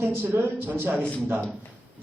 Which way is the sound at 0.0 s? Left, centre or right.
Right.